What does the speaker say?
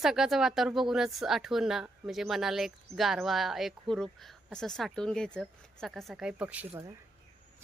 सकाळचं वातावरण बघूनच आठवण ना, म्हणजे मनाला एक गारवा, एक हुरूप असं साठवून घ्यायचं. सकाळ सकाळी पक्षी बघा.